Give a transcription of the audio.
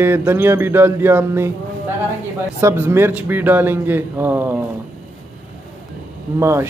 धनिया भी डाल दिया हमने, सब्ज मिर्च भी डालेंगे। हाँ।